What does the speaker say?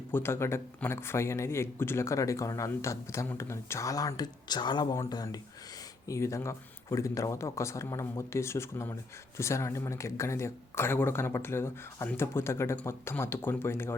పూతగడ్డ మనకు ఫ్రై అనేది ఎగ్ గుజ్జు లెక్క రెడీ కావాలండి. అంత అద్భుతంగా ఉంటుందండి. చాలా అంటే చాలా బాగుంటుందండి. ఈ విధంగా ఉడికిన తర్వాత ఒక్కసారి మనం మూత తీసి చూసుకుందామండి. చూసారా అండి, మనకి ఎగ్ అనేది ఎక్కడ కూడా కనపడట్లేదు. అంత పూతగడ్డకు మొత్తం అతుక్కొని పోయింది కాబట్టి.